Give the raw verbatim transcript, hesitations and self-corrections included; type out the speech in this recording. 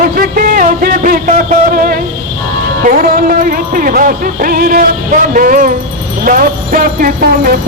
মানুষকে জীবিকা করে? পুরনো ইতিহাস ফিরে এলে লজ্জা কি তুমি?